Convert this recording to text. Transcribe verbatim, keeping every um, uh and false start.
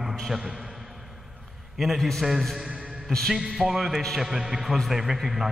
Good Shepherd. In it he says, "The sheep follow their shepherd because they recognize